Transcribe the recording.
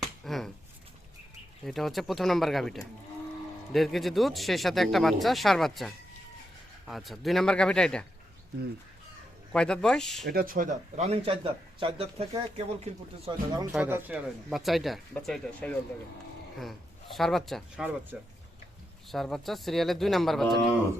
হ্যাঁ, এটা হচ্ছে প্রথম নাম্বার গাভীটা, 1.5 কেজি দুধ, সেই সাথে একটা বাচ্চা, ষাঁড় বাচ্চা। আচ্ছা, দুই নাম্বার গাভীটা এটা। কয় দাঁত বয়স? এটা 6 দাঁত, রানিং 4 দাঁত, 4 দাঁত থেকে কেবল খিল পড়তে 6 দাঁত, এখন 6 দাঁত শেয়ার হয়নি। বাচ্চা এটা? বাচ্চা এটা সাইওয়াল দেখেন। হ্যাঁ, ষাঁড় বাচ্চা। ষাঁড় বাচ্চা। ষাঁড় বাচ্চা, সিরিয়ালের 2 নাম্বার বাচ্চা।